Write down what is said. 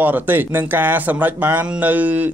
រទេស និងការសម្រេចបាននៅ